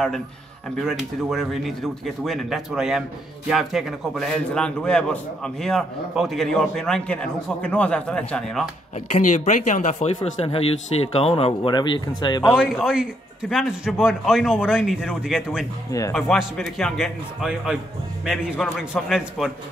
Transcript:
And be ready to do whatever you need to do to get the win, and that's what I am. Yeah, I've taken a couple of L's along the way, but I'm here, about to get a European ranking, and who fucking knows after that, Johnny, you know? Can you break down that fight for us then, how you see it going, or whatever you can say about it? To be honest with you, bud, I know what I need to do to get the win. Yeah. I've watched a bit of Kian Gettins. Maybe he's going to bring something else, but